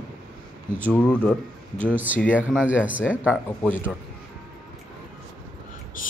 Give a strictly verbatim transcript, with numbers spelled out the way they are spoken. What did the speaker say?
জু ৰোডত য'ত চিৰিয়াখানা যে আছে, তাৰ অপজিটত।